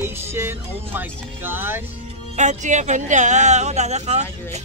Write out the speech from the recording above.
Oh my gosh. Hold on.